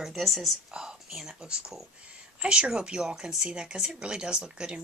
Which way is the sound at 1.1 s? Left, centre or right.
Centre.